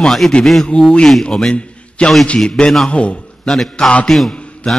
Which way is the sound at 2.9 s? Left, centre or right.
Left.